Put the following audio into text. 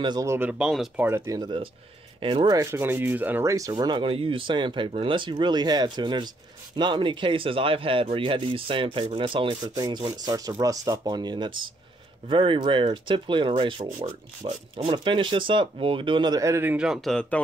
As a little bit of bonus part at the end of this. And we're actually going to use an eraser. We're not going to use sandpaper unless you really had to. And there's not many cases I've had where you had to use sandpaper, and that's only for things when it starts to rust up on you, and that's very rare. Typically an eraser will work. But I'm going to finish this up. We'll do another editing jump to throw.